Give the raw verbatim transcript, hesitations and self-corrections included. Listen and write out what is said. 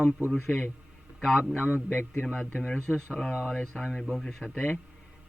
পুরুষে কাব নামক ব্যক্তির মাধ্যমে রসুল সাল্লাল্লাহু আলাইহি সাল্লামের বংশের সাথে।